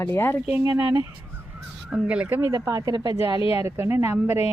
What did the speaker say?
ஜாலியாக இருக்கேங்க நான். உங்களுக்கும் இதை பார்க்குறப்ப ஜாலியாக இருக்குன்னு நம்புகிறேன்.